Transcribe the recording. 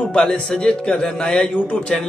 वाले सजेस्ट कर रहे हैं नया यूट्यूब चैनल।